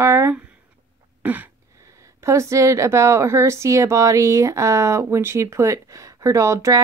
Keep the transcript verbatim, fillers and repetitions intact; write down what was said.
Posted about her Sia body uh, when she put her doll Dragon.